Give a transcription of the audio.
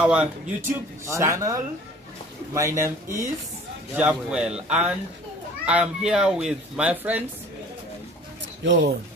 Our YouTube channel. My name is Jabwel and I'm here with my friends. Yo.